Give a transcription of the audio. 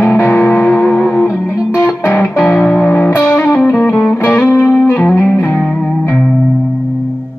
(no speech)